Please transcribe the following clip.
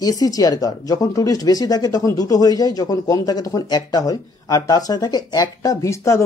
AC chair car, যখন tourist বেশি থাকে তখন দুটো হয়ে যায়, যখন কম থাকে তখন একটা হয়। আর তার সাথে থাকে একটা ভিস্তা।